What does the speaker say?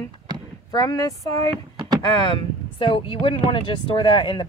From this side. So you wouldn't want to just store that in the